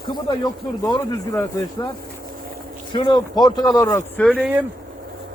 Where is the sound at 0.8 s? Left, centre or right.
Centre.